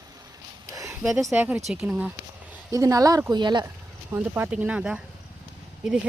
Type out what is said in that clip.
விதை சேகரித்து வைக்கணுங்க. இது நல்லாயிருக்கும் இலை வந்து பார்த்திங்கன்னா. அதான் இது.